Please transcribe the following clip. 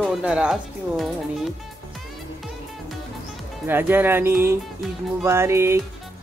नाराज क्यों हो हनी? राजा रानी ईद मुबारक।